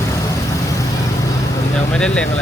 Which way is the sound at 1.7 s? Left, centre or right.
Centre.